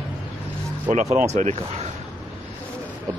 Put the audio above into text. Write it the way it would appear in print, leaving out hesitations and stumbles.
ولا فرنسا هذيك.